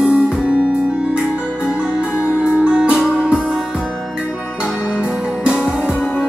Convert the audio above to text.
(no speech)